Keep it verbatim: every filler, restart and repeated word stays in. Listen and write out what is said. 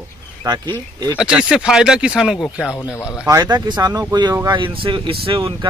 ताकि एक अच्छा, इससे फायदा किसानों को क्या होने वाला है? फायदा किसानों को ये होगा, इनसे इससे उनका।